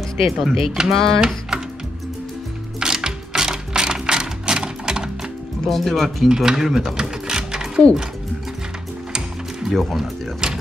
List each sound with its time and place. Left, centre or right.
0.5 s speech: centre
0.9 s speech: centre
2.8 s sewing machine: centre
5.7 s speech: centre
6.2 s sewing machine: centre
9.1 s gears: centre
9.8 s speech: centre
10.4 s a sound: centre